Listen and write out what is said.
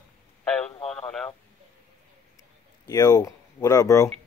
Hey, what's going on now? Yo, what up, bro?